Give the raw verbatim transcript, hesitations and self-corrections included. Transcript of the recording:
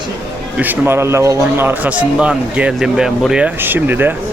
üç numaralı lavabonun arkasından geldim ben buraya. Şimdi de